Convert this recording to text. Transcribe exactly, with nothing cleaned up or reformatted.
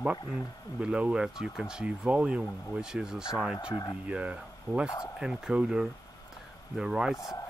Button below that you can see volume, which is assigned to the uh, left encoder. The right